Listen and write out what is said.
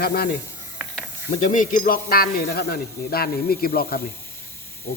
ครับนั่นนี่ มันจะมีกิ๊บล็อกด้านนี้นะครับนั่นนี่ด้านนี้มีกิ๊บล็อกครับนี่ โอ